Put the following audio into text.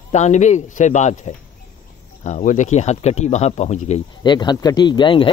97 से बात है। हाँ, वो देखिए हथकटी वहाँ पहुँच गई, एक हथकटी गैंग है।